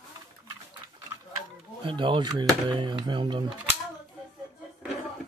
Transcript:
At Dollar Tree today, I filmed them.